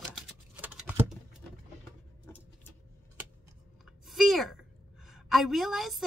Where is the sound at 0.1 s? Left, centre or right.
Centre.